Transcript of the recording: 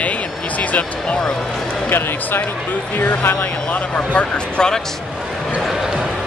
And PCs of tomorrow. We've got an exciting booth here highlighting a lot of our partners' products.